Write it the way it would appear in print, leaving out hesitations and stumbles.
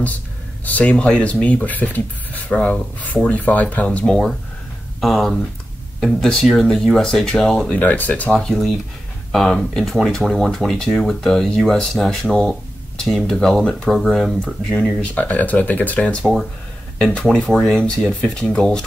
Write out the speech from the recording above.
Same height as me, but 45 pounds more. And this year in the USHL, the United States Hockey League, in 2021-22 with the U.S. National Team Development Program for Juniors, that's what I think it stands for. In 24 games, he had 15 goals,